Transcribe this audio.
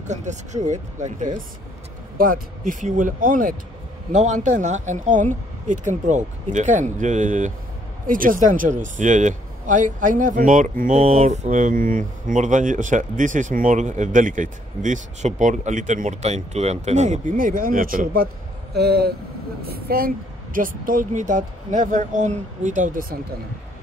Can unscrew it like this, but if you will on it, no antenna and on, it can broke. It can. It's just dangerous. I never More than, o sea, this is more delicate. This support a little more time to the antenna. Maybe, maybe, I'm not sure. But friend just told me that never on without this antenna.